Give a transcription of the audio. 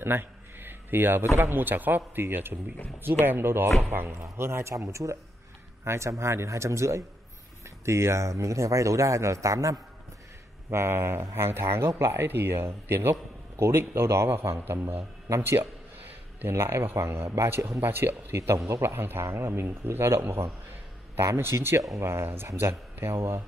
Hiện nay thì với các bác mua trả góp thì chuẩn bị giúp em đâu đó vào khoảng hơn 200 một chút đấy, 220 đến 250. Thì mình có thể vay tối đa là 8 năm. Và hàng tháng gốc lãi thì tiền gốc cố định đâu đó vào khoảng tầm 5 triệu, tiền lãi vào khoảng 3 triệu, hơn 3 triệu, thì tổng gốc lãi hàng tháng là mình cứ dao động vào khoảng 8 đến 9 triệu và giảm dần theo.